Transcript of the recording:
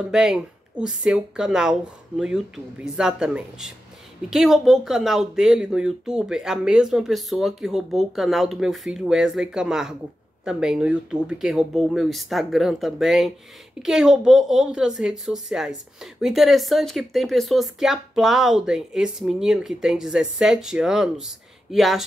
Também o seu canal no YouTube, exatamente. E quem roubou o canal dele no YouTube é a mesma pessoa que roubou o canal do meu filho Wesley Camargo, também no YouTube, quem roubou o meu Instagram também, e quem roubou outras redes sociais. O interessante é que tem pessoas que aplaudem esse menino que tem 17 anos e acha